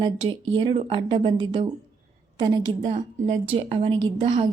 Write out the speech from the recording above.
ಲಜ್ಜೆ ಎರಡೂ ಅಡ್ಡ ಬಂದಿದ್ದವು. ತನಗಿದ್ದ ಲಜ್ಜೆ ಅವನಿಗಿದ್ದ ಹಾಗೆ.